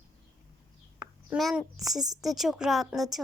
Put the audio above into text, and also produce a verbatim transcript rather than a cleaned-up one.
Ben sesi de çok rahatlatıyor.